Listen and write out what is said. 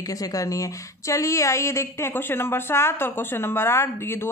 तरीके से करनी है। चलिए आइए देखते हैं क्वेश्चन नंबर 7 और क्वेश्चन नंबर 8, ये दो।